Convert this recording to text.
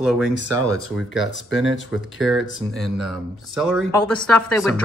Wing salad. So we've got spinach with carrots and celery. All the stuff they would